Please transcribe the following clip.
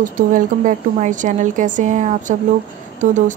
दोस्तों, welcome back to my channel. कैसे हैं आप सब लोग? तो दोस्तों।